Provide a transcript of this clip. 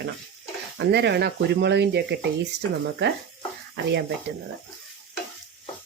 അന്നേരമാണ് ആ കുരുമുളകിന്റെയൊക്കെ ടേസ്റ്റ് നമുക്ക് അറിയാൻ പറ്റുന്നത്.